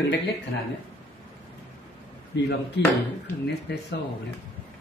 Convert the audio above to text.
เล็กๆขนาดนี้ De'Longhi เครื่องเนสเปรสโซ่เนี่ย